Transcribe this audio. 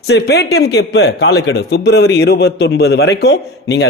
சரி, பேடிஎம்க்கு எப்ப காலக்கெடு? பிப்ரவரி 29 வரைக்கும் நீங்க.